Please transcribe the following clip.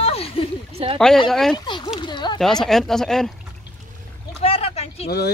Ay, ay, ay. Te vas a caer, te vas a caer. Un perro canchito.